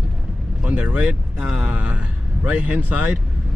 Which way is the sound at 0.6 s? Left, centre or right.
Right.